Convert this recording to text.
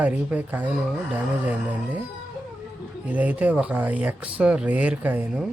అరిగిపోయి coin damage అయిందండి. ఇదైతే ఒక X rare coin.